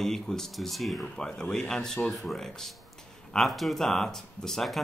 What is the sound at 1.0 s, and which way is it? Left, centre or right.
Speech, centre.